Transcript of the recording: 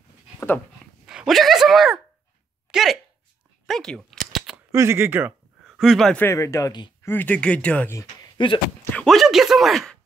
What the? Would you get somewhere? Get it! Thank you. Who's a good girl? Who's my favorite doggy? Who's the good doggy? Who's a... Would you get somewhere?